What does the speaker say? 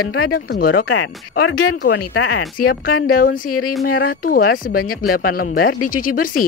Radang tenggorokan. Organ kewanitaan. Siapkan daun sirih merah tua sebanyak 8 lembar, dicuci bersih.